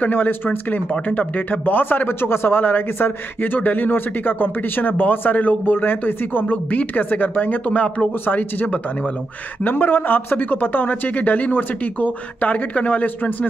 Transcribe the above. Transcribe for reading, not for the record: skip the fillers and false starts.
करने वाले स्टूडेंट्स के लिए इंपॉर्टेंट अपडेट है। बहुत सारे बच्चों का सवाल आ रहा है कि सर ये जो दिल्ली यूनिवर्सिटी का कंपटीशन है, बहुत सारे लोग बोल रहे हैं, तो इसी को हम लोग बीट कैसे कर पाएंगे। तो मैं आप लोगों को सारी चीजें बताने वाला हूं। नंबर 1, आप सभी को पता होना चाहिए कि दिल्ली यूनिवर्सिटी को टारगेट करने वाले स्टूडेंट्स ने